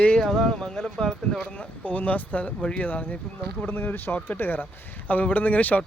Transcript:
അതാണ് മംഗലം പാലത്തിന്റെ അവിടെ നിന്ന് പോകുന്ന സ്ഥലം വഴി അതാണ്. ഇപ്പം നമുക്ക് ഇവിടെ നിന്ന് ഒരു ഷോർട്ട് കട്ട് കയറാം. അപ്പോൾ ഇവിടെ നിന്ന് ഇങ്ങനെ ഷോർട്ട്